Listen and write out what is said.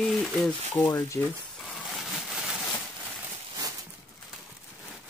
She is gorgeous.